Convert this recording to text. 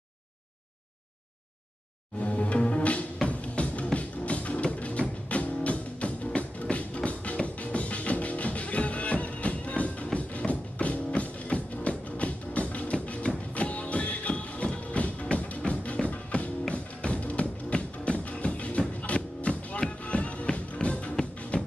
(no speech)